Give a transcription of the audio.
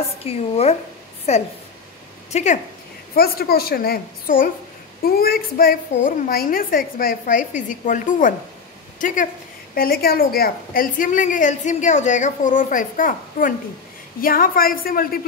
Ask your self. ठीक है, first question है solve 2x/4 minus x/5 is equal to 1। ठीक है, पहले क्या लोगे आप, एलसीएम लेंगे। एलसीएम क्या हो जाएगा, 4 और 5 का 20। यहाँ 5 से मल्टीप्लाई।